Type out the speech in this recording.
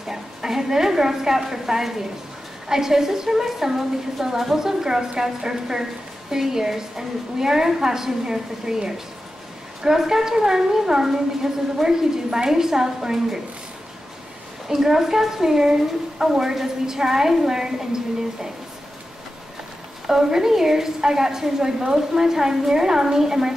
Scout. I have been a Girl Scout for 5 years. I chose this for my symbol because the levels of Girl Scouts are for 3 years, and we are in a classroom here for 3 years. Girl Scouts remind me of Omni because of the work you do by yourself or in groups. In Girl Scouts, we earn awards as we try, learn, and do new things. Over the years, I got to enjoy both my time here at Omni and my